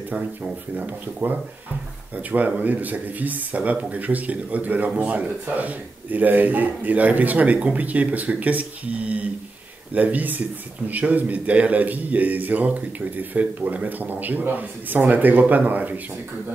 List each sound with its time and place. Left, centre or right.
0.1 s speech: right